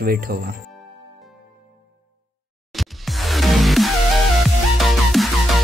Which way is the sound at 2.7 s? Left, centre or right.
Centre.